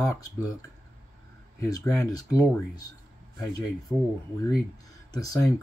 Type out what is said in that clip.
Knox book, His Grandest Glories, page 84, we read the same.